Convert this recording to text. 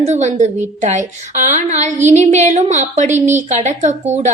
வந்து விட்டாய். ஆனால் இனிமேலும் அப்படி நீ கடக்க கூடாது.